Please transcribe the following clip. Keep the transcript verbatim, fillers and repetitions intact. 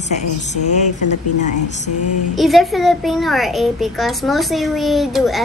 Sa essay, Filipino essay. Either Filipino or A P, because mostly we do.